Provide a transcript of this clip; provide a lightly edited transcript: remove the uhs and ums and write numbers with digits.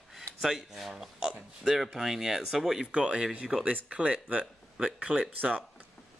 So they're a pain, yeah. So what you've got here is you've got this clip that clips up.